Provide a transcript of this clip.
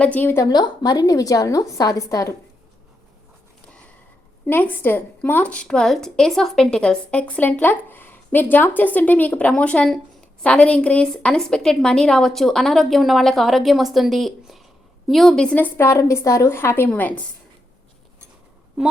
జీవితంలో మరిన్ని విజయాలను సాధిస్తారు. Next March 12th, Ace of Pentacles, excellent luck. మీరు జాబ్ చేస్తుంటే మీకు promotion, salary increase, unexpected money రావచ్చు. అనారోగ్యం ఉన్న వాళ్ళకి ఆరోగ్యం వస్తుంది. న్యూ బిజినెస్ ప్రారంభిస్తారు. Happy moments.